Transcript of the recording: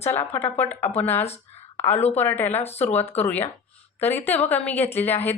चला फटाफट आपण आज आलू पराठ्याला सुरुवात करूया. तर इथे बघा मी घेतलेले आहे.